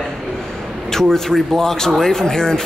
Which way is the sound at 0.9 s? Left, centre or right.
Centre.